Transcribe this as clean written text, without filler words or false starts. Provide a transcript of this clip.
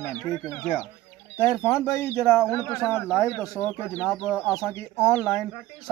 ٹھیک ہے۔ جی ہاں۔ تے عرفان بھائی، جیڑا ہن تساں لائیو دسو کہ جناب اساں کی آن لائن۔